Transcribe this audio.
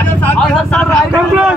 Come close.